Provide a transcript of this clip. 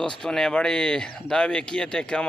दोस्तों ने बड़े दावे किए थे कि हम।